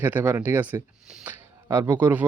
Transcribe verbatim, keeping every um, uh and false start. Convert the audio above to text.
খেতে পারেন, ঠিক আছে। আর বুকের উপর।